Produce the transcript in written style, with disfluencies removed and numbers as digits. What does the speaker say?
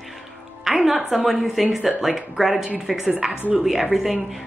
I'm not someone who thinks that like gratitude fixes absolutely everything.